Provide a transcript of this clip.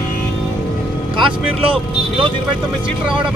కాశ్మీర్లో ఈరోజు 29 సీట్లు రావడం.